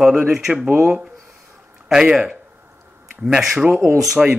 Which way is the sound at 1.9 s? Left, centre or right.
Centre.